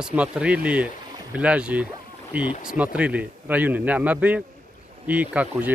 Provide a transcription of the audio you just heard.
Смотрели пляжи и смотрели районы Наама Бей. И как уже